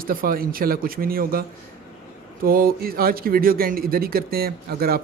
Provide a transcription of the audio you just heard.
दफ़ा इंशाल्लाह कुछ भी नहीं होगा। तो आज की वीडियो के एंड इधर ही करते हैं। अगर आप।